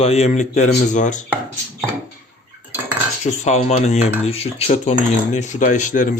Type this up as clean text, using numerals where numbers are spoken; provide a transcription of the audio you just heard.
Yemliklerimiz var. Şu salmanın yemliği, şu çetonun yemliği, şu da eşlerimiz.